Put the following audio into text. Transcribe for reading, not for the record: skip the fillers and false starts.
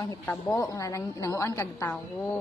Hitabo nga nanguan kag tawo.